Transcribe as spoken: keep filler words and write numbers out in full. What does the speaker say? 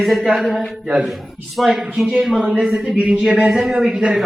Lezzet geldi mi? Geldi. İsmail, ikinci elmanın lezzeti birinciye benzemiyor ve giderek